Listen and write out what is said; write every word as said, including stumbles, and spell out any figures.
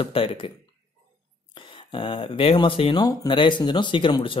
இருக்குது. வேகமாக செய்யணும், நிறைய செஞ்சிடணும், சீக்கிரம் முடிச்சிடணும்.